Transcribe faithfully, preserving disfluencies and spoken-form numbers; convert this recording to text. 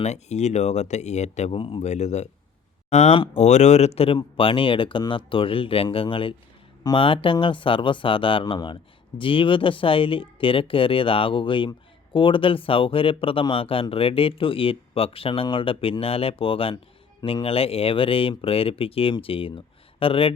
ഈ ലോകത്ത് ഏറ്റവും വലുത്. നാം ഓരോരുത്തരും പണിയെടുക്കുന്ന തൊഴിൽ രംഗങ്ങളിൽ മാറ്റങ്ങൾ സർവ്വസാധാരണമാണ്. ജീവിതശൈലി തിരക്കേറിയതാകുകയും കൂടുതൽ സൗകര്യപ്രദമാക്കാൻ ready to eat ഭക്ഷണങ്ങളുടെ പിന്നാലെ പോകാൻ നിങ്ങളെ ഏവരെയും പ്രേരിപ്പിക്കുകയും ചെയ്യുന്നു. റെഡി.